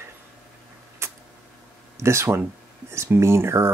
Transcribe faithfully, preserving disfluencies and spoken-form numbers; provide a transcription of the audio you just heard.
This one is meaner.